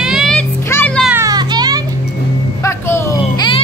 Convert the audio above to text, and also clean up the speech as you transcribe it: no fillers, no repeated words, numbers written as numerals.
It's Kyla and Paco.